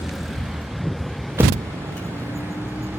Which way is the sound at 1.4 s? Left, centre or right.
Right.